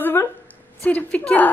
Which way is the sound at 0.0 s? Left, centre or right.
Left.